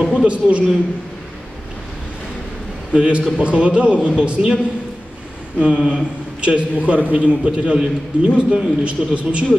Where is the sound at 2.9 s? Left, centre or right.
Right.